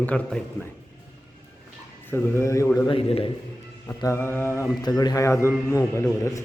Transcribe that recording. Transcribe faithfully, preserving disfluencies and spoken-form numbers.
करता येत नाही. सगळं एवढं राहिलेलं आहे. आता आमच्याकडे आहे अजून मोबाईलवरच.